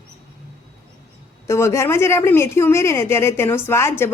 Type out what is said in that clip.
તો વઘારમાં જ્યારે આપણે મેથી ઉમેરીએ ને ત્યારે તેનો સ્વાદ.